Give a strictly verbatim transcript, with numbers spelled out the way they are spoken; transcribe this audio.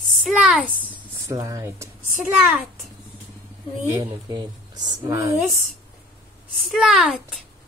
Slash. Slide. Slide. Again, again. Slide. Wish. Slide.